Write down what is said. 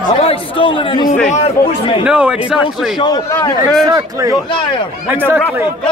Have I stolen anything? No, exactly. Exactly. Exactly.